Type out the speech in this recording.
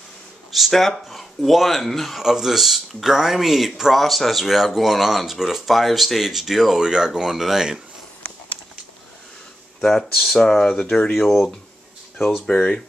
Step one of this grimy process we have going on is about a 5-stage deal we got going tonight. That's the dirty old Pillsbury.